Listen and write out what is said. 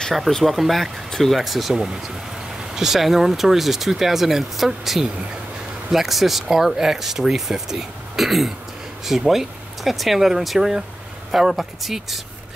Shoppers, welcome back to Lexus of Wilmington. Just saying, the inventory is this 2013 Lexus RX 350. This is white. It's got tan leather interior, power bucket seats.